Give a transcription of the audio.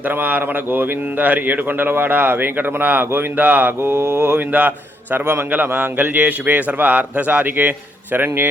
రమారమణ గోవింద హరి. ఏడుకొండలవాడ వెంకటరమణ గోవింద గోవింద. సర్వమంగళ మాంగళ్యే శుభే సర్వార్థసాధికే శరణ్యే.